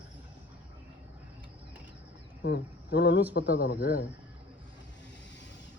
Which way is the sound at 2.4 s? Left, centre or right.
Left.